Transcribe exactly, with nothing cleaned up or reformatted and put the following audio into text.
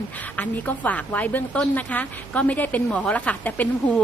อันนี้ก็ฝากไว้เบื้องต้นนะคะ ก็ไม่ได้เป็นหมอละค่ะ แต่เป็นห่